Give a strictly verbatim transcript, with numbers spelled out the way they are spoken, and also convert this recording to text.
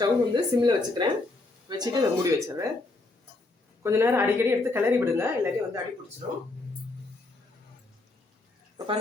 Stove வந்து சிம்மில் வச்சுக்கிறேன். வச்சுட்டு அதை மூடி வச்சிடுறேன். கொஞ்ச நேரம் அடிக்கடி எடுத்து கிளறி விடுங்க, இல்லாட்டி வந்து அடி பிடிச்சிரும். இப்போ.